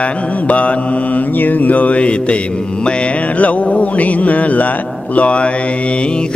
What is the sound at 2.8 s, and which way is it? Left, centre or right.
Speech, left.